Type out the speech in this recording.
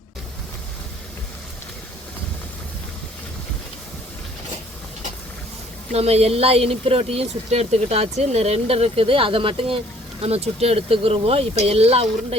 நம்ம எல்லா இனிப்பு ரொட்டியும் சுட்டு எடுத்துக்கிட்டாச்சு. இந்த ரெண்டு இருக்குது, அதை மட்டும் நம்ம சுட்டு எடுத்துக்கிருவோம். இப்போ எல்லா உருண்டை.